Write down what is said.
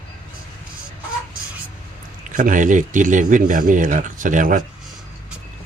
ขั้นให้เลขติดเลขวิ่นแบบนี้ล่ะแสดงว่า